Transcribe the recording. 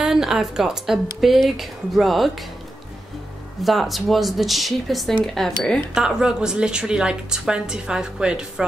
And I've got a big rug. That was the cheapest thing ever. That rug was literally like 25 quid from